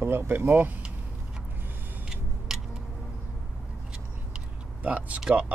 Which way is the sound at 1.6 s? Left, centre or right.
Right.